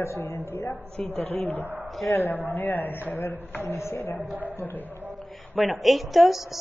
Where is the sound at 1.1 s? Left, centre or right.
Left.